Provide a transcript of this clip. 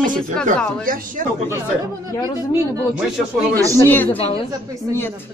Мені сказали. Я ще Я розумію, не було Ми щас поговоримо. Ні. Ні.